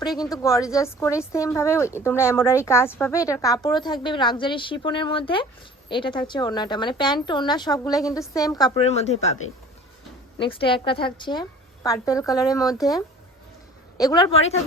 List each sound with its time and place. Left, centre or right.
0.0 s a woman's voice: centre
10.3 s speech: centre
14.0 s speech: centre